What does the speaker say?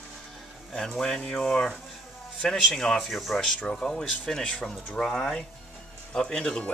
And when you're finishing off your brush stroke, always finish from the dry up into the wet.